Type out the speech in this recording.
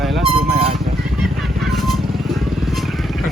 แล้วซื้อไม่อาจจะ